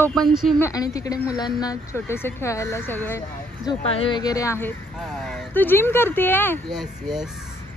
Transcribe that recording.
Open gym आहे आणि तिकडे मुलांना छोटेसे खेळायला सगळे झोपाळे वगैरे आहेत. तू जिम करतेय? Yes.